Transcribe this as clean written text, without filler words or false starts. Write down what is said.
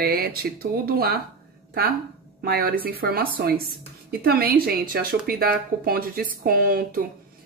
Frete, tudo lá, tá? Maiores informações. E também, gente, a Shopee dá cupom de desconto.